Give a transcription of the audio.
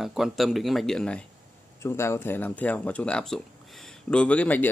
Quan tâm đến cái mạch điện này, chúng ta có thể làm theo và chúng ta áp dụng. Đối với cái mạch điện.